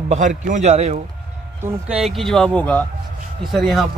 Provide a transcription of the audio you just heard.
बाहर क्यों जा रहे हो, तो उनका एक ही जवाब होगा कि सर यहाँ।